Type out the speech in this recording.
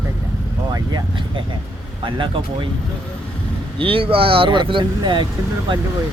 ഓ അയ്യ, പല്ലൊക്കെ പോയി. ഈ 6 പടത്തിൽ ആക്സിഡന്റിൽ പല്ല് പോയി.